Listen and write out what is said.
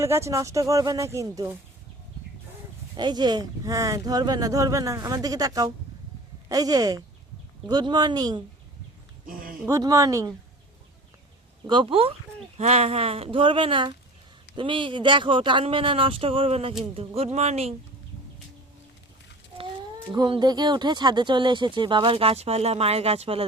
গাছ নষ্ট করবে না কিন্তু। এই যে, হ্যাঁ, ধরবে না, ধরবে না, আমার দিকে তাকাও। এই যে, good morning, good morning Gopu. হ্যাঁ হ্যাঁ, ধরবে না, তুমি দেখো, টানবে না, নষ্ট করবে না কিন্তু। Good morning. ঘুম থেকে উঠে ছাদে চলে এসেছে বাবার গাছপালা, মায়ের গাছপালা।